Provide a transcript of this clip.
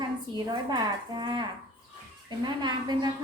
1,400 บาทจ้า เป็นหน้านางเป็นราคา